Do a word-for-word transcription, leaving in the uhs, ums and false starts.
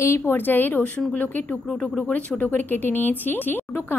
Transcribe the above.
এই পর্যায়ে রসুনগুলোকে টুকরো টুকরো করে ছোট করে কেটে নিয়েছি। দুটো।